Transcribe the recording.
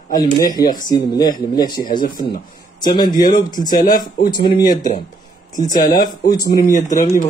المليح يا أختي، المليح المليح، شي حاجة فنه. الثمن ديالو ب 3800 درهم، 3800 درهم. اللي.